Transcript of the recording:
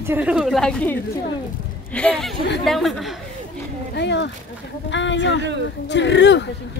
Jeru lagi, jeru. Ayo, ayo, jeru.